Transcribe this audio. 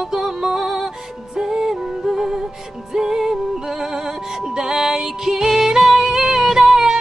語も全部全部大嫌いだ。